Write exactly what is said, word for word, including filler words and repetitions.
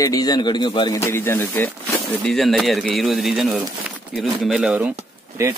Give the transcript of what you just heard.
Design கிடைக்கும் பாருங்க. இந்த டிசைன் இருக்கு, இந்த டிசைன் நிறைய இருக்கு. இருபது டிசைன் வரும், இருபதுக்கு மேல வரும். ரேட்.